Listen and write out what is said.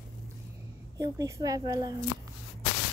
He'll be forever alone.